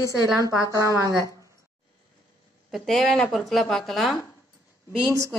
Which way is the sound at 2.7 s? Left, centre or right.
Centre.